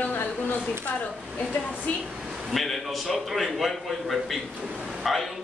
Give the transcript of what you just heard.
Algunos disparos. ¿Esto es así? Mire, nosotros, y vuelvo y repito, hay un